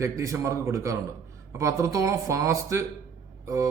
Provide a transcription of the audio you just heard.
ടെക്നീഷ്യന്മാർക്ക് കൊടുക്കാറുണ്ട്. അപ്പോൾ അത്രത്തോളം ഫാസ്റ്റ്.